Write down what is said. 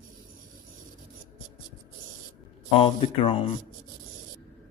Of the crown.